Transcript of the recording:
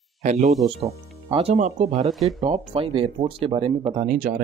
Hello दोस्तों, आज हम आपको भारत के टॉप 5 एयरपोर्ट्स के बारे में बताने जा रहे।